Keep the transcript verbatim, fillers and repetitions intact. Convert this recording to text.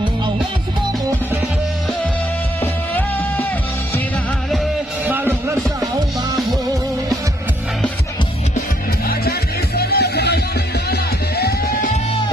เอาว่าสมอง ไม่น่าเลยมาหลงรักสาวบางโพ